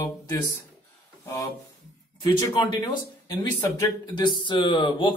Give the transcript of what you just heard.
This future continuous, in which subject this work.